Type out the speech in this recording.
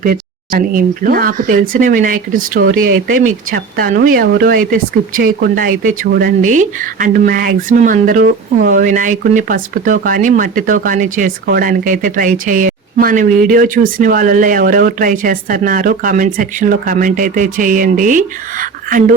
ఇంట్లో నాకు తెలిసిన వినాయకుడి స్టోరీ అయితే మీకు చెప్తాను. ఎవరు అయితే స్కిప్ చేయకుండా అయితే చూడండి. అండ్ మ్యాక్సిమం అందరూ వినాయకుడిని పసుపుతో కానీ మట్టితో కానీ చేసుకోవడానికి అయితే ట్రై చేయండి. మన వీడియో చూసిన వాళ్ళల్లో ఎవరెవరు ట్రై చేస్తున్నారో కామెంట్ సెక్షన్లో కామెంట్ అయితే చేయండి. అండ్.